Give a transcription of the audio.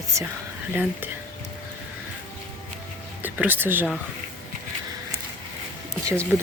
Гляньте. Це просто жах. Зараз буде.